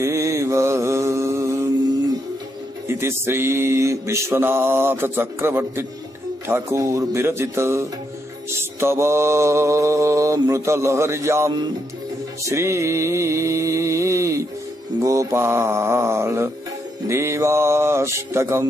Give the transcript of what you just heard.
इति श्री विश्वनाथ चक्रवर्ती ठाकुर विरचित स्तवमृतलहर्यां श्री गोपाल देवाष्टकम्।